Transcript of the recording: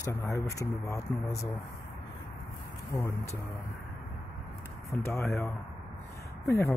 Da eine halbe Stunde warten oder so. Und von daher bin ich einfach.